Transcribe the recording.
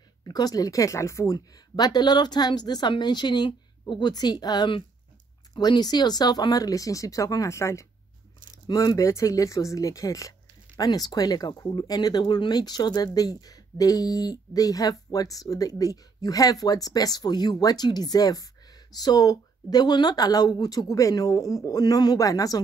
Because leli khehla alifuni. But a lot of times this I'm mentioning ukuthi when you see yourself ama relationships akho angahlali, mwembethe ile dlozi lekhehla, banesikhwele kakhulu, and they will make sure that they have what's they you have what's best for you, what you deserve. So they will not allow ukuthi kube noma ubani.